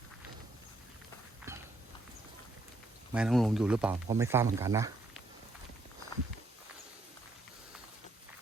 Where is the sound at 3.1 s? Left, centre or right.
Centre.